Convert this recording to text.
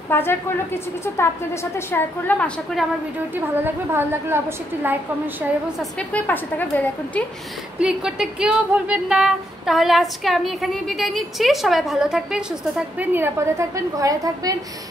বাজার করলো কিছু কিছু, তা আপনাদের সাথে শেয়ার করলাম। আশা করি আমার ভিডিওটি ভালো লাগবে। ভালো লাগলে অবশ্যই একটি like, comment, share এবং সাবস্ক্রাইব করে পাশে থাকা বেল আইকনটি ক্লিক করতে কেউ ভুলবেন না। তাহলে আজকে আমি এখানেই বিদায় নিচ্ছি। সবাই ভালো থাকবেন, সুস্থ থাকবেন, নিরাপদে থাকবেন, ঘরে থাকবেন।